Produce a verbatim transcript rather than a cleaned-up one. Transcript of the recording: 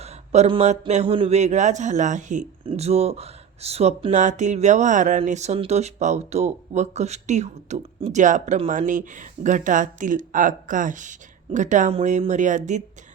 परमात्म्याहून वेगळा झाला आहे. जो स्वप्नातील व्यवहाराने संतोष पावतो व कष्टी होतो. ज्याप्रमाणे घटातील आकाश घटामुळे मर्यादित.